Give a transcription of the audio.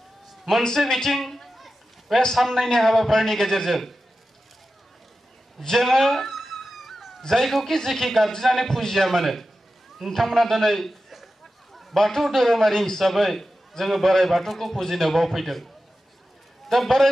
मोनसे बिथिं बे साननैनि हाबाफारिनि गेजेरजों जोङो जायखौखि जेखि गाबज्रिनानै फुजिया मानो, नोंथांमोना दिनै बाथौ धोरोमारि हिसाबै जोङो बोराइ बाथौखौ फुजिनो बाव फैदों। दा बोराइ।